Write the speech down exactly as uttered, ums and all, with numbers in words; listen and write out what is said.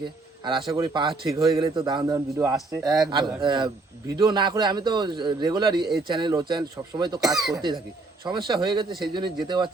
আর আশা করি পা ঠিক হয়ে গেলে তো দারুণ দারুণ ভিডিও আসছে। আর ভিডিও না করে আমি তো রেগুলারই এই চ্যানেল ও চ্যানেল সবসময় তো কাজ করতেই থাকি, সমস্যা হয়ে গেছে সেই জন্যই যেতে পারছি।